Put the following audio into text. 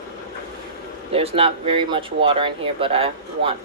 There's not very much water in here, but I want